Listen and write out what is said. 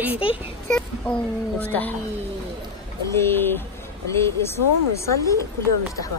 نفتحها. اللي يصوم ويصلي كل يوم يفتح.